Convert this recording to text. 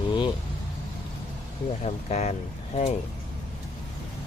นี้ เพื่อทำการให้